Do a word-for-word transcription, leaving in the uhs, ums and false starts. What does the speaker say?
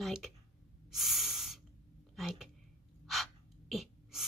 Like S, like H, I, S.